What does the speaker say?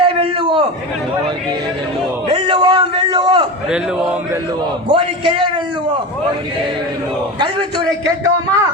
வெல்லுவோம். கோரிக்கையை வெல்லுவோம். வெல்லுவோம், வெல்லுவோம். வெல்லுவோம், வெல்லுவோம். கோரிக்கையை வெல்லுவோம். கோரிக்கையை வெல்லுவோம். கல்வித்துறை கேட்டோமா?